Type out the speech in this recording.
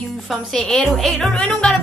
You feel what I'm saying? It don't gotta